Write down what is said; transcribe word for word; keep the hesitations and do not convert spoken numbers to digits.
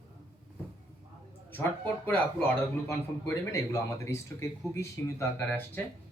ঝটপট করে আপুর অর্ডারগুলো কনফার্ম করে নেবেন। এগুলো আমাদের স্টকে খুবই সীমিত আকারে আসছে।